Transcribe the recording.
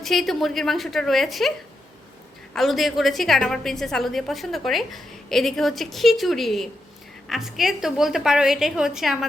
সেই তো মুরগির মাংসটা রয়েছে, আলু দিয়ে করেছি কারণ আমার প্রিন্সেস আলু দিয়ে পছন্দ করে। এদিকে হচ্ছে খিচুড়ি। আজকে তো বলতে পারো এটাই হচ্ছে আমাদের।